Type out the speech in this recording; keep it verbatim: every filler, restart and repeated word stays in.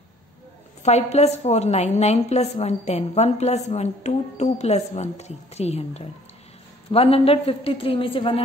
Five plus four nine, nine plus one ten, one plus one two, two plus one three, three hundred. One hundred fifty three में से one.